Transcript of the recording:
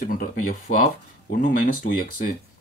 பண்ணுறோம். இப்போ F of 1 minus 2 X.